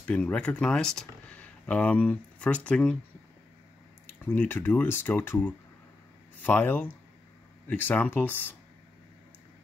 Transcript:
Been recognized. First thing we need to do is go to File, Examples,